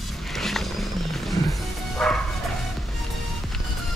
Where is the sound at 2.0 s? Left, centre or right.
Centre.